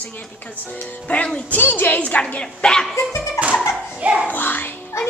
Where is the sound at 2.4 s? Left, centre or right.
Centre.